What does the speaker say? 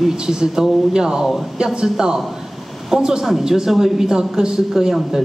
其实都要知道，工作上你就是会遇到各式各样的。